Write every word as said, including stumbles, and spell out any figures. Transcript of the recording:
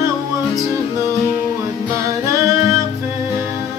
I want to know what might have been.